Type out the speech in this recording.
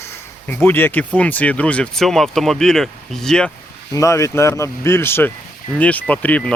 Будь-які функції, друзі, в цьому автомобілі є навіть, мабуть, більше, ніж потрібно.